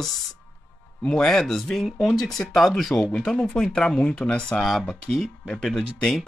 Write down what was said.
Moedas veem onde que você está do jogo. Então não vou entrar muito nessa aba aqui, é perda de tempo.